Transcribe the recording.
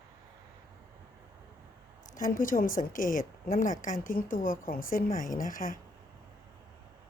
ท่านผู้ชมสังเกตน้ำหนักการทิ้งตัวของเส้นไหมนะคะ